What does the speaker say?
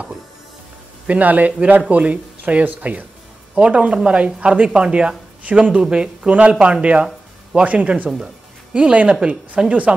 രാഹുൽ. പിന്നാലെ വിരാട് കോഹ്ലി, ശ്രേയസ് അയ്യർ. ഓൾറൗണ്ടർമാരായി ഹാർദിക് പാണ്ഡ്യ, ശിവം ദുബെ, ക്രുനാൽ പാണ്ഡ്യ, വാഷിംഗ്ടൺ സുന്ദർ. ഈ ലൈനപ്പിൽ സഞ്ജു.